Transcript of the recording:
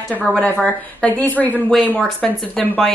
Or whatever. Like, these were even way more expensive than buying.